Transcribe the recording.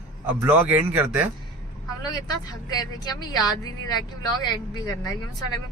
अब vlog and करते हैं। हम लोग इतना थक गए थे कि हमें याद ही नहीं रहा कि व्लॉग एंड भी करना है, हम सड़क में।